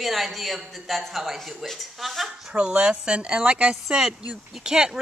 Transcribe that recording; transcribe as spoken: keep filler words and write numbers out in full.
An idea of that that's how I do it. Uh-huh. Pearlescent, and like I said, you, you can't